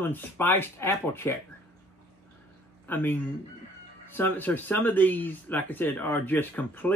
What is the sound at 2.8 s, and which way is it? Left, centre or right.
Speech, centre.